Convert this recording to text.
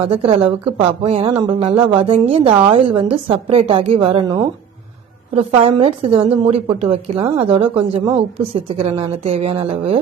வதக்குற அளவுக்கு பார்ப்போம். ஏன்னா நம்மளுக்கு நல்லா வதங்கி இந்த ஆயில் வந்து செப்பரேட் ஆகி வரணும். ஒரு 5 மினிட்ஸ் இதை வந்து மூடி போட்டு வைக்கலாம். அதோட கொஞ்சமாக உப்பு சேர்த்துக்கிறேன் நான் தேவையான அளவு.